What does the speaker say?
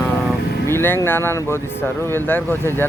వీళ్ళేం జ్ఞానాన్ని బోధిస్తారు, వీళ్ళ దగ్గరకు వచ్చే.